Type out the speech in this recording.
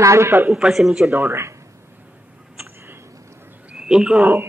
नाड़ी पर ऊपर से नीचे दौड़ रहे हैं। इनको।